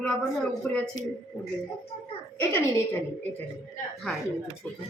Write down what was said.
আবার না উপরে আছে, পড়বে। এটা নিন, এটা নিন, এটা নিন। হ্যাঁ, এটা একটু ছোট।